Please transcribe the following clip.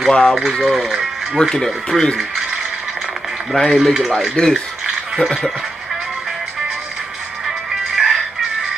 While I was working at the prison. But I ain't make it like this.